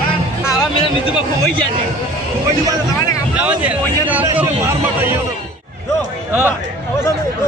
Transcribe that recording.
આવા મેં મીતુમાં ખોવાઈ ગયા છે. જવા દે. હા.